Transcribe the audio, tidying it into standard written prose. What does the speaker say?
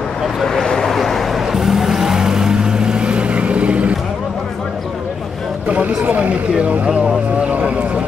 To má vyslovene tie veľké.